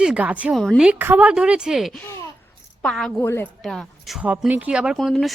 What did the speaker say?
গাছে অনেক খাবার ধরেছে। পাগল একটা। স্বপ্নে কি আবার কোনোদিনও?